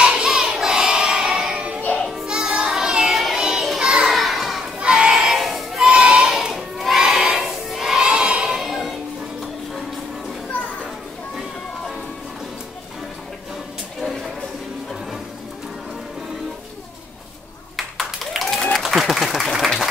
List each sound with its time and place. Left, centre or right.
0.0 s child singing: centre
0.3 s child singing: centre
2.2 s music: centre
3.4 s children playing: centre
4.9 s a sound: centre
5.2 s a sound: centre
5.9 s a sound: centre
17.7 s clapping: centre
18.8 s applause: centre